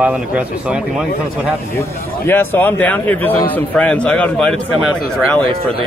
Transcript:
Violent aggressor. So Anthony, why don't you tell us what happened, dude? Yeah, so I'm down here visiting some friends. I got invited to come out to this rally for the